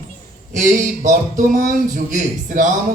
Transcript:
এই বর্তমান যুগে শ্রীরাম।